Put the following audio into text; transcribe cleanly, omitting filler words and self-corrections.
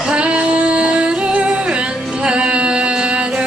Patter and patter.